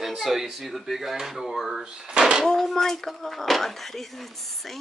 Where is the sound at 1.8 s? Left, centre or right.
Centre.